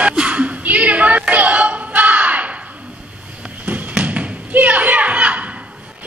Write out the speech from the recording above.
Universal 5. Kia.